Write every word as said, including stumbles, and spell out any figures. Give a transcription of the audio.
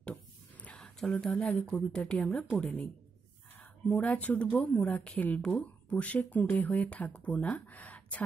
চলো তাহলে আগে কবিতাটি আমরা পড়ে নিই। মোরা ছুটবো, মোরা খেলবো, বসে কুঁড়ে হয়ে থাকবো না।